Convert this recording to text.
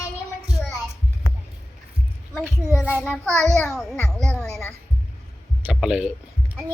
อันนี้มันคืออะไร มันคืออะไรนะพ่อเรื่องหนังเรื่องอะไรนะ สัปเหร่อ อัน